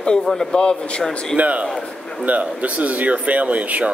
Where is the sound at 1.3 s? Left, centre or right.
Right.